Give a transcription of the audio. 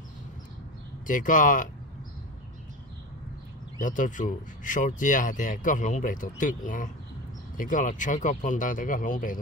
Chỉ có要到主手机啊的个龙背都对呢，这个了车个碰到这个龙背。